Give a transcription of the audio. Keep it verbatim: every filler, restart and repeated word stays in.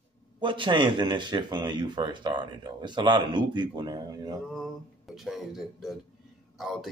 What changed in this shit from when you first started, though? It's a lot of new people now, you know? Mm, what changed that, that I don't think.